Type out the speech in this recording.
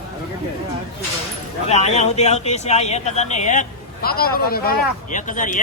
હવે અહીંયા સુધી આવતી છે આ 1001. 1001.